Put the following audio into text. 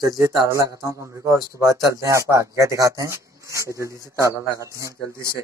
जल्दी ताला लगाता हूँ कमरे को और उसके बाद चलते हैं, आपको आगे का दिखाते हैं। तो जल्दी से ताला लगाते हैं जल्दी से।